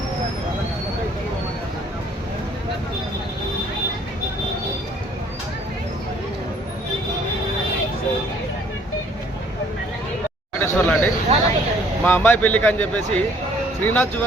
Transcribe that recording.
వెంకటేశ్వర్లు అండి. మా అమ్మాయి పెళ్ళికి అని చెప్పేసి శ్రీనాథ్.